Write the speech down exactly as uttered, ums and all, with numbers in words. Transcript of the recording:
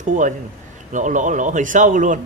Thua nhưng lỗ lỗ lỗ hơi sâu luôn.